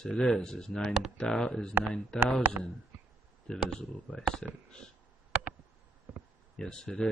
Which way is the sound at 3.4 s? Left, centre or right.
Centre.